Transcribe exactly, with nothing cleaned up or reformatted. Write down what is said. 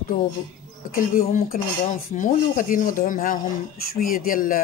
كنلويهم وكنوضعوهم في moule، وغادي نوضعوا معاهم شوية ديال.